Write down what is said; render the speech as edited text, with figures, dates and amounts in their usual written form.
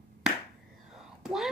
Why